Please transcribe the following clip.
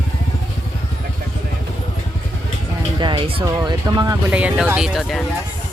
Yan guys. So, ito mga gulayan daw dito din.